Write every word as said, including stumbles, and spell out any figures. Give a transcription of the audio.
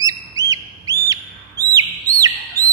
(no speech)